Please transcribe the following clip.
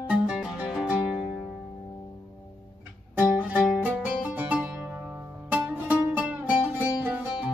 (no speech)